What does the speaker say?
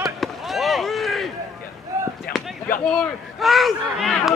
Down.